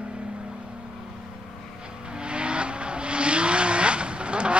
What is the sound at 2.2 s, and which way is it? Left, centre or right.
Vehicle, right.